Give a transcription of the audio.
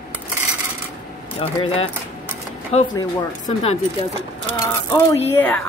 Y'all hear that? Hopefully it works. Sometimes it doesn't. Oh yeah.